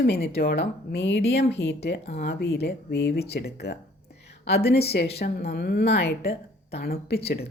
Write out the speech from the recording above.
മിനിറ്റോളം medium heat ആവിയിൽ വേവിച്ചെടുക്കുക. അതിനുശേഷം നന്നായിട്ട് തണുപ്പിച്ചെടുക്കുക.